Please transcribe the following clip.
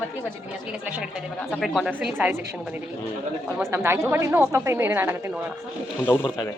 ಅತ್ತಿಗೆ ಬಂದಿದ್ದೀವಿ. ಅತ್ತಿಗೆ ಸೆಲೆಕ್ಷನ್ ನಡೀತಾ ಇದೆ ಇವಾಗ. Separate corner silk sari section ಬಂದಿದ್ದೀವಿ. ಆಲ್ಮೋಸ್ಟ್ ನಮ್ದು ಆಯ್ತು, ಬಟ್ ಇನ್ನೂ ಹೋಗ್ತಾ ಹೋಗ್ತಾ ಇನ್ನೂ ಏನೇನು ಆಗುತ್ತೆ ನೋಡೋಣ. ಒಂದು ಡೌಟ್ ಬರ್ತಾ ಇದೆ.